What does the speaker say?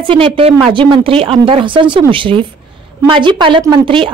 नेते माजी मंत्री आमदार हसन मुश्रीफ, माजी पालकमंत्री.